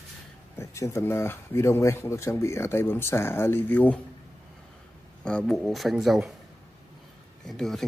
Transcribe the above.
Đấy, trên phần ghi đông đây cũng được trang bị tay bấm xả Alivio và bộ phanh dầu đến từ.